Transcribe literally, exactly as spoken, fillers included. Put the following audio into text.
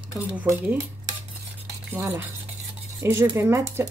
Comme vous voyez. Voilà. Et je vais mettre.